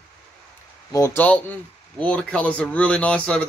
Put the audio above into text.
More Dalton. Watercolors are really nice over